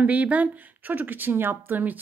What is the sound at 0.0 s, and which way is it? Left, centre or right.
Speech, right.